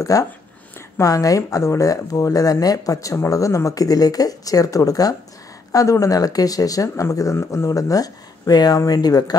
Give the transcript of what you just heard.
മാങ്ങയും അതുപോലെ തന്നെ പച്ചമുളകും നമുക്കിതിലേക്ക് ചേർത്ത് കൊടുക്കാം. അതുകൂടെ ഇളക്കിയ ശേഷം നമുക്കിത് ഒന്നുകൂടെ ഒന്ന് വേകാൻ വേണ്ടി വെക്കാം.